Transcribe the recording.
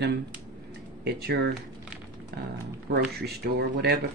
Them at your grocery store, whatever.